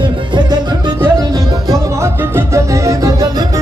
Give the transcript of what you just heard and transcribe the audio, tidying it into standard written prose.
Edelim mi delilik, koluma gir gidelim, edelim mi?